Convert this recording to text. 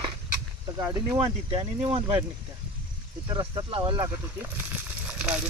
तर गाडी निवांत येते आणि निवांत बाहेर निघते. तिथं रस्त्यात लावायला लागत होती गाडी.